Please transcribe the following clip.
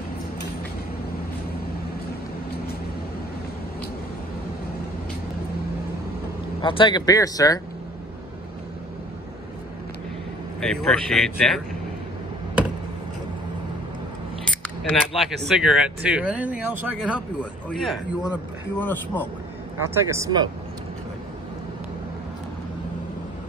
I'll take a beer, sir. I appreciate that. And I'd like a cigarette, too. Is there anything else I can help you with? Oh, you want to smoke? I'll take a smoke. Okay.